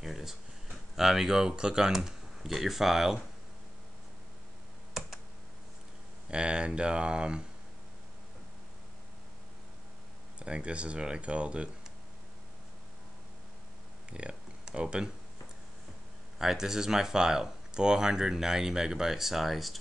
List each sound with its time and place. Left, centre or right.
0.0 s speech: centre
6.3 s speech: centre
10.4 s speech: right
14.1 s speech: centre
16.3 s speech: centre